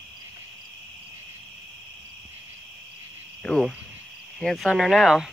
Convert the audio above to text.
Ooh, hear the thunder now.